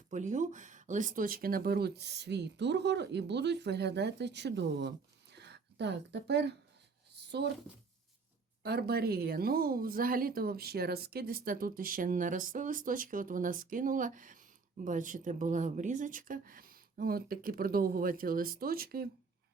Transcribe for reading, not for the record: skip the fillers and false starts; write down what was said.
Полью, листочки наберуть свій тургор і будуть виглядати чудово. Так, тепер сорт Арбарія. Ну, взагалі-то взагалі розкидиста, тут ще не наросли листочки, от вона скинула. Бачите, була обрізочка. От такі продовгуваті листочки.